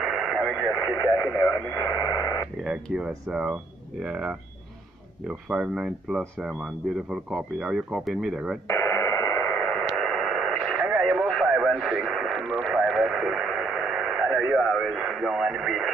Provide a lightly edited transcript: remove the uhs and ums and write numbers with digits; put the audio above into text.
I was just chit-chatting there, Yeah, QSL. Yeah. You're 59 plus here, man. Beautiful copy. How you copying me there, right? I got you about 5 and 6. About 5 and 6. I know you always down on the beach.